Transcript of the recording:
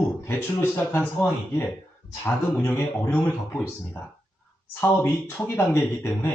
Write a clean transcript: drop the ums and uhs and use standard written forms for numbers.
대출로 시작한 상황이기에 자금 운용에 어려움을 겪고 있습니다. 사업이 초기 단계이기 때문에.